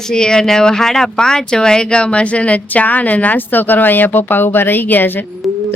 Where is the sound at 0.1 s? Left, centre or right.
Centre.